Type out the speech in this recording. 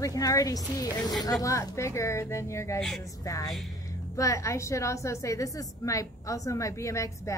We can already see is a lot bigger than your guys' bag. But I should also say this is also my BMX bag.